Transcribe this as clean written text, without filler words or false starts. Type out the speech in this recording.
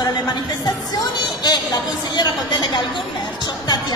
Alle manifestazioni e la consigliera con delega al commercio Tatiana.